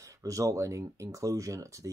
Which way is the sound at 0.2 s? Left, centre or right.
Right.